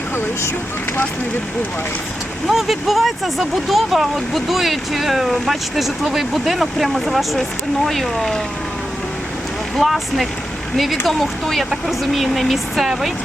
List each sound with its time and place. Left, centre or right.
2.5 s speech: centre
9.7 s speech: centre